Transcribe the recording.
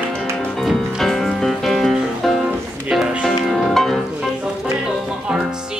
Yes. He's a little artsy.